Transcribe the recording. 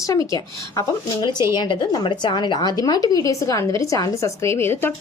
ശ്രമിക്കുക. അപ്പം നിങ്ങൾ ചെയ്യേണ്ടത്, നമ്മുടെ ചാനൽ ആദ്യമായിട്ട് വീഡിയോസ് കാണുന്നവർ ചാനൽ സബ്സ്ക്രൈബ് ചെയ്ത്.